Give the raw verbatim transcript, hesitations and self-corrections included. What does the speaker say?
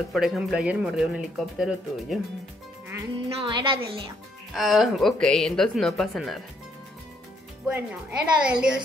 Por ejemplo, ayer mordió un helicóptero tuyo. Ah, no, era de Leo. Ah, ok, entonces no pasa nada. Bueno, era de Leo.